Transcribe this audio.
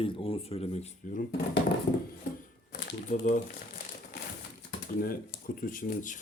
Onu söylemek istiyorum. Burada da yine kutu içinden.